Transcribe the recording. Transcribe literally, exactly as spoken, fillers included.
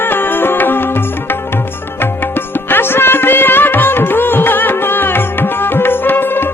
আশা দিয়া বন্ধু আমায়।